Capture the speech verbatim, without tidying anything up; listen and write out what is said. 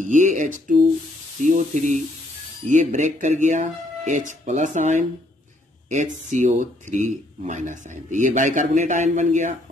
ये H two C O three ये break कर गया H plus ion, H C O three minus ion, तो ये बाइकार्बोनेट आयन बन गया।